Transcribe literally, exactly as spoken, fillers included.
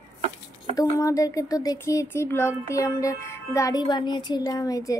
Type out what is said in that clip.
তোমাদেরকে তো দেখিয়েছি ব্লক দিয়ে আমরা গাড়ি বানিয়েছিলাম, এই যে।